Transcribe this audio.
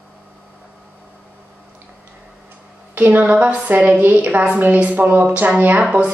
Kino Nova v Seredi vás, milí spoluobčania, pozýva.